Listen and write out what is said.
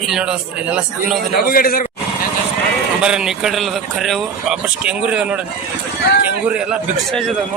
ಇಲ್ಲಿ ನೋಡೋ ದೋಸ್ತರು, ಇದೆಲ್ಲ ಸಣ್ಣ. ಬರ್ರಿ, ಈ ಕಡೆ ಎಲ್ಲ ಕರೆವು. ವಾಪಸ್ ಕೆಂಗುರಿ ಅದ ನೋಡ್ರಿ. ಕೆಂಗುರಿ ಎಲ್ಲ ಬಿಗ್ ಸೈಜ್ ಅದ.